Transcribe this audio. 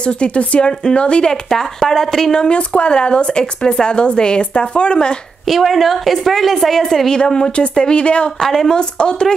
Sustitución no directa para trinomios cuadrados expresados de esta forma. Y bueno, espero les haya servido mucho este video. Haremos otro